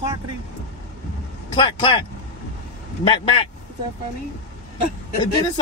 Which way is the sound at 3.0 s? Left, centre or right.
Centre.